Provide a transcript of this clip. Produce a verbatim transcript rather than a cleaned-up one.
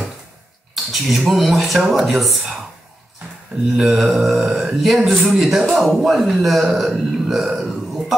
تيعجبهم المحتوى ديال الصفحة. اللي ندوزو ليه دابا هو.